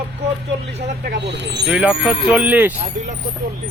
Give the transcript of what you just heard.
2,40,000 টাকা পড়বে। 2,40,000। হ্যাঁ, 2,40,000।